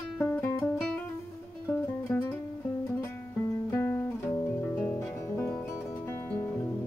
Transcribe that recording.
(no speech)